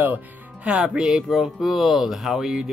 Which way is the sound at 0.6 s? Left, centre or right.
Right.